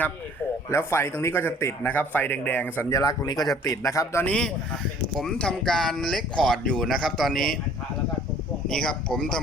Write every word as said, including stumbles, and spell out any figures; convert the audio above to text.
ครับ แล้วไฟตรงนี้ก็จะติดนะครับ ไฟแดงๆ สัญลักษณ์ตรงนี้ก็จะติดนะครับ ตอนนี้ ผมทำการ record อยู่นะครับ ตอนนี้ นี่ครับผมทำ